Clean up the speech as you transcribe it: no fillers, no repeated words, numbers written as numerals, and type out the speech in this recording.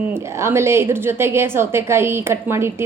ಆಮೇಲೆ ಇದ್ರ ಜೊತೆಗೆ ಸೌತೆಕಾಯಿ ಕಟ್ ಮಾಡಿ.